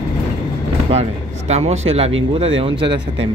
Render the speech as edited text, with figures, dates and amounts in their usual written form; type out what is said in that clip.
Vale, estamos en la Avinguda de 11 de Setembre.